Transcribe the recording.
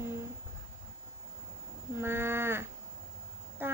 มา